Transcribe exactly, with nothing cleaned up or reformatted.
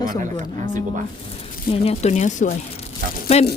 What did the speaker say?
ประมาณนั้นแหละครับห้าสิบกว่าบาท เนี่ยเนี่ยตัวเนี้ยสวย ครับผม ไม่